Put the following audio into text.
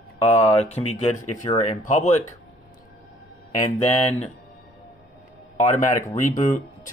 Can be good if you're in public. And then automatic reboot.